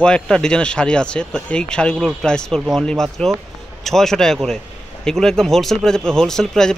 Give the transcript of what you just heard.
কয়েকটা ডিজাইনের শাড়ি আছে। তো এই শাড়িগুলোর প্রাইস পড়বে অনলি মাত্র 600 টাকা করে। এগুলো একদম হোলসেল প্রাইসে।